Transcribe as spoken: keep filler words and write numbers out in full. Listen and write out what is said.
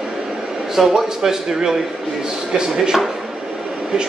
So what you're supposed to do really is get some heat shrink, heat